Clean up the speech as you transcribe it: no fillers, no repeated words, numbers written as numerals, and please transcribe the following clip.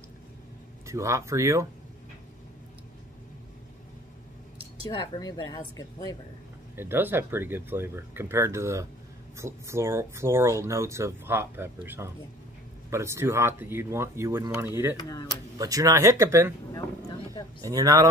Too hot for you? Too hot for me, but it has good flavor. It does have pretty good flavor compared to the floral notes of hot peppers, huh? Yeah. But it's too hot that you wouldn't want to eat it? No, I wouldn't. But you're not hiccuping. Nope, no hiccups. And you're not